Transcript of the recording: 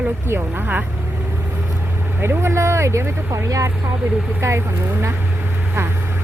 รถเกี่ยวนะคะ ไปดูกันเลย เดี๋ยวแม่ตุ๊กขออนุญาตเข้าไปดูใกล้ๆฝั่งนู้นนะ อ่ะ